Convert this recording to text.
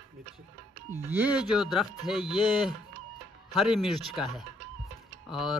ये जो दरख्त है ये हरी मिर्च का है और।